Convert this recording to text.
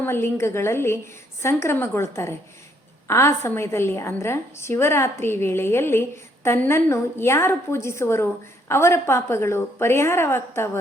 ಲಿಂಗಗಳಲ್ಲಿ ಸಂಕ್ರಮಗೊಳ್ತಾರೆ. ಆ ಸಮಯದಲ್ಲಿ ಅಂದ್ರೆ ಶಿವರಾತ್ರಿ ವೇಳೆಯಲ್ಲಿ ತನ್ನನ್ನು ಯಾರು ಪೂಜಿಸುವರೋ ಅವರ ಪಾಪಗಳು ಪರಿಹಾರವಾಗ್ತಾವ.